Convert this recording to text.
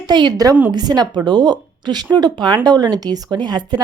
యుద్ధం ముగిసినప్పుడు కృష్ణుడు పాండవులను తీసుకొని.